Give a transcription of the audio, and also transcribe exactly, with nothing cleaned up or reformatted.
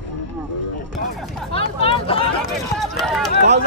Foul.